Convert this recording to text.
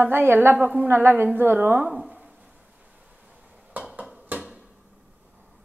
தான் எல்லா பக்கமும் நல்லா வெந்து வரும்.